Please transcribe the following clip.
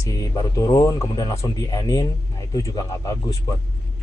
Baru turun kemudian langsung di-enin, nah itu juga nggak bagus buat.